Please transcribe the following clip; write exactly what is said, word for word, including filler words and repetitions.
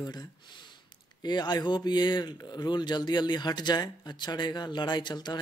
हो रहा है। ये I hope ये रूल जल्दी जल्दी हट जाए, अच्छा रहेगा, लड़ाई चलता रहे।